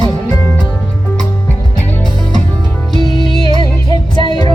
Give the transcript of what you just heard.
เพียงแค่ใจ